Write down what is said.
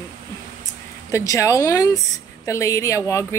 The gel ones, the lady at Walgreens.